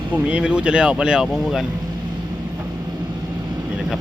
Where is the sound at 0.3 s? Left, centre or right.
Centre.